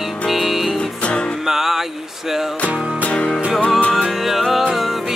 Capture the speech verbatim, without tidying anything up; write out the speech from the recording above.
Me from myself. Your love.